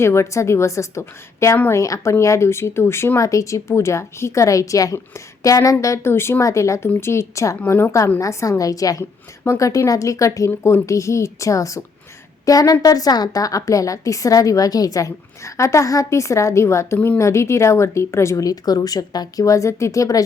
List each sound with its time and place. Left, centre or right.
0.0 s a woman's voice: left
8.2 s a woman's voice: left